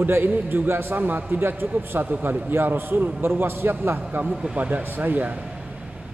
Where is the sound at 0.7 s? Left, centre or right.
Right.